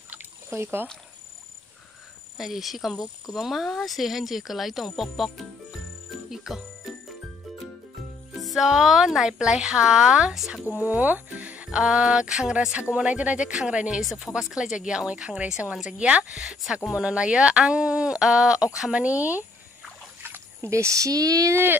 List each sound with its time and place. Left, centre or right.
0.5 s speech: right
2.3 s speech: centre
6.3 s music: centre
8.4 s speech: centre
10.8 s speech: right
11.8 s speech: centre
14.0 s speech: centre
16.3 s speech: centre
18.8 s speech: centre
20.2 s splash: right
20.7 s speech: right